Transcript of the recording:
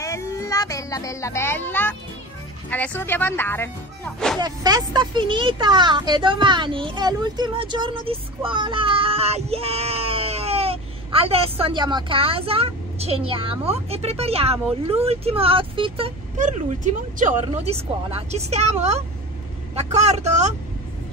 Bella, bella, bella, bella. Adesso dobbiamo andare. No. È festa finita e domani è l'ultimo giorno di scuola. Yeah! Adesso andiamo a casa, ceniamo e prepariamo l'ultimo outfit per l'ultimo giorno di scuola. Ci stiamo? D'accordo?